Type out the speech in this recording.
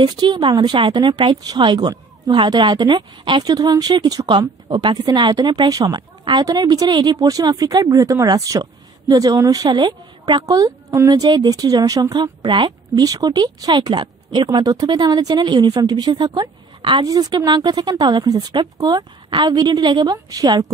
দেশটি বাংলাদেশের আয়তনের প্রায় 6 গুণ, ভারতের আয়তনের 1/4 কিছু কম ও পাকিস্তানের আয়তনের প্রায় সমান। আয়তনের বিচারে এটি পশ্চিম আফ্রিকার বৃহত্তম রাষ্ট্র। 2019 সালের প্রাক্কলন অনুযায়ী দেশটির জনসংখ্যা প্রায় 20 কোটি 60 লাখ। এরকম তথ্য পেতে আমাদের চ্যানেল ইউনিফর্ম টিভির সাথে থাকুন। আর যদি সাবস্ক্রাইব না করে থাকেন তাহলে এখন সাবস্ক্রাইব করুন আর ভিডিওটি লাইক এবং শেয়ার করুন।